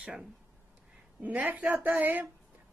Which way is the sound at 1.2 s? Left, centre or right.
Right.